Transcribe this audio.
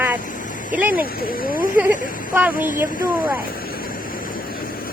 อีกเรื่องหนึ่งถึง ก็มียิ้มด้วย